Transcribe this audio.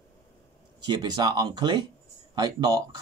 ជាភាសាអង់គ្លេសហើយដក។